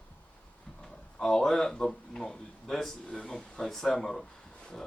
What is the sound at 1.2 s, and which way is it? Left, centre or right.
Speech, centre.